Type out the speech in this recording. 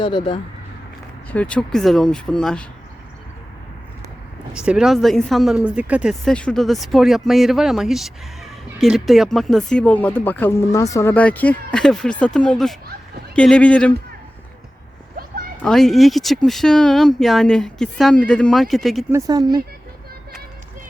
Arada. Şöyle çok güzel olmuş bunlar. İşte biraz da insanlarımız dikkat etse, şurada da spor yapma yeri var ama hiç gelip de yapmak nasip olmadı. Bakalım bundan sonra belki fırsatım olur. Gelebilirim. Ay iyi ki çıkmışım. Yani gitsem mi dedim markete, gitmesem mi?